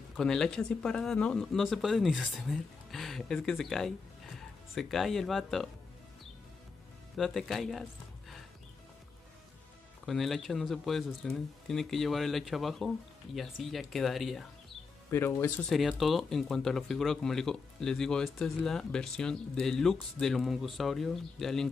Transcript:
Con el hacha así parada no se puede ni sostener. Es que se cae. Se cae el vato. No te caigas. Con el hacha no se puede sostener. Tiene que llevar el hacha abajo y así ya quedaría. Pero eso sería todo en cuanto a la figura. Como les digo, esta es la versión deluxe del Humungosaurio de Alien.